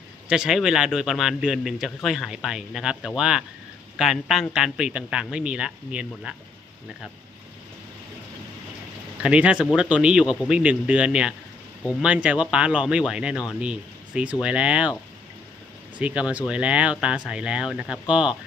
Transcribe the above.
จะใช้เวลาโดยประมาณเดือนหนึ่งจะค่อยๆหายไปนะครับ แต่ว่าการตั้งการปรีต่างๆ ไม่มีละเนียนหมดละนะครับ คราวนี้ถ้าสมมุติว่าตัวนี้อยู่กับผมอีก1 เดือนเนี่ย ผมมั่นใจว่าป้ารอไม่ไหวแน่นอนนี่ สีสวยแล้ว สีกลับมาสวยแล้วตาใสแล้วนะครับ ก็